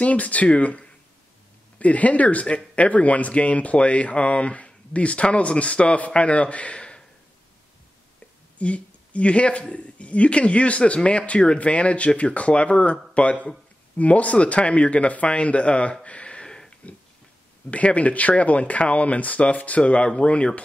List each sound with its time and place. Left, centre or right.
0.0 s speech: left
8.5 s speech: left
16.8 s a sound: left
17.6 s speech: left